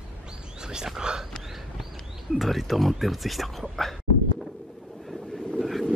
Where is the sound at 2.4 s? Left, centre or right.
Centre.